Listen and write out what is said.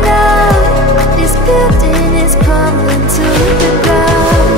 Now this building is crumbling to the ground.